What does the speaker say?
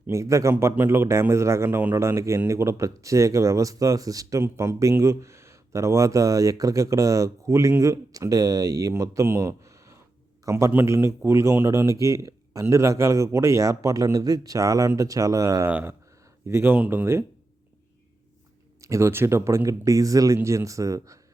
మిగతా కంపార్ట్మెంట్లో డ్యామేజ్ రాకుండా ఉండడానికి అన్నీ కూడా ప్రత్యేక వ్యవస్థ, సిస్టమ్, పంపింగు, తర్వాత ఎక్కడికక్కడ కూలింగ్, అంటే ఈ మొత్తం కంపార్ట్మెంట్లన్నీ కూల్గా ఉండడానికి అన్ని రకాలుగా కూడా ఏర్పాట్లు అనేది చాలా అంటే చాలా ఇదిగా ఉంటుంది. ఇది వచ్చేటప్పుడు ఇంకా డీజిల్ ఇంజిన్స్.